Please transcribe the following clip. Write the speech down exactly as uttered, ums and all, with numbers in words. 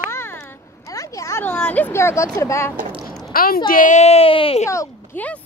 Line, and I get out of line. This girl go to the bathroom. I'm So- dead. So guess.